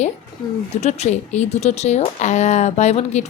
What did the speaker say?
দুটো ট্রে, এই দুটো ট্রেও by one get.